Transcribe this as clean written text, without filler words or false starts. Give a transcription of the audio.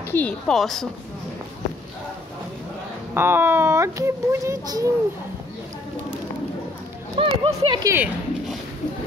Aqui, posso. Oh, que bonitinho. Oi, você aqui.